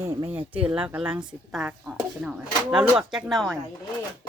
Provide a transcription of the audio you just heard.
นี่แม่ใหญ่จืดเรากำลังสิตากออกพี่น้องเอ้ย เราลวกจักหน่อย ใส่เด้